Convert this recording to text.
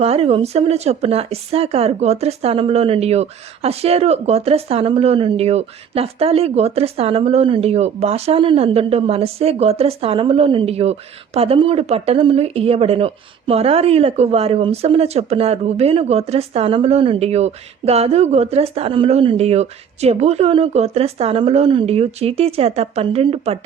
వారి వంశముల చొప్పున ఇశ్శాఖారు గోత్రస్థానములో నుండి, అషేరు గోత్రస్థానములో నుండి, నఫ్తాలి గోత్రస్థానములో నుండి, బాషాను నందుండు మనస్సే గోత్రస్థానములో నుండి 13 పట్టణములు ఇయ్యబడెను. మెరారీయులకు వారి వంశముల చొప్పున రూబేను గోత్రస్థానములో నుండి, గాదు గోత్రస్థానములో నుండి, జెబూలూను గోత్రస్థానములో నుండి చీటీ చేత 12 పట్టణములు.